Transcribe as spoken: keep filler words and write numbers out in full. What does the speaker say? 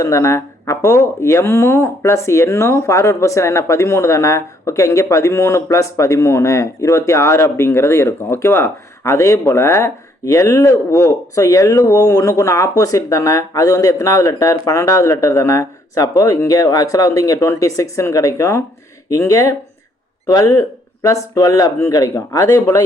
தானே? அப்போது எம்மும் ப்ளஸ் என்னும் ஃபார்வர்ட் பொசிஷன் என்ன? பதிமூணு தானே? ஓகே, இங்கே பதிமூணு ப்ளஸ் பதிமூணு இருபத்தி ஆறு அப்படிங்கிறது இருக்கும். ஓகேவா? அதே போல் L O, so L O ஒன்றுக்கு ஒன்று ஆப்போசிட் தானே? அது வந்து எத்தனாவது லெட்டர்? பன்னெண்டாவது லெட்டர் தானே? ஸோ அப்போது இங்கே ஆக்சுவலாக வந்து இங்கே டுவெண்ட்டி சிக்ஸ்ன்னு கிடைக்கும், இங்கே twelve plus twelve அப்படின்னு கிடைக்கும். அதே போல்.